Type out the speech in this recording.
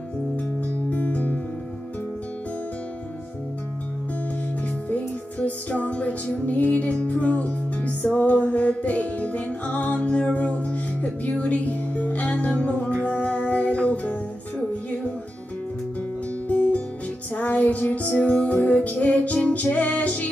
Your faith was strong, but you needed proof. You saw her bathing on the roof, her beauty and the moonlight overthrew you. She tied you to her kitchen chair. She